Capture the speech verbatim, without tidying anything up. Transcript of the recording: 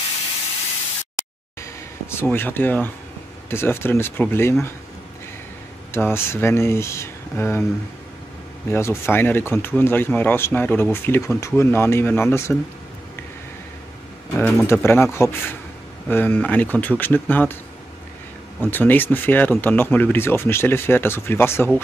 So, ich hatte ja des Öfteren das Problem, dass wenn ich ähm, ja, so feinere Konturen, sag ich mal, rausschneide oder wo viele Konturen nah nebeneinander sind ähm, und der Brennerkopf ähm, eine Kontur geschnitten hat und zur nächsten fährt und dann nochmal über diese offene Stelle fährt, da so viel Wasser hoch.